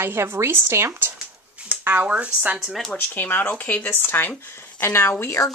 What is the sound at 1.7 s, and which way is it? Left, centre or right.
Speech, right.